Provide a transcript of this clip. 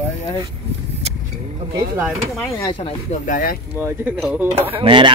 Ông chỉ lời mấy cái máy này sau này biết đường đời ơi. Mời chứ đủ. Nè.